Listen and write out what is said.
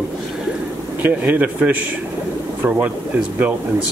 Can't hate a fish for what is built and